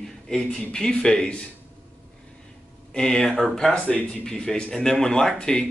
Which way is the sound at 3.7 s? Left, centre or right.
Left.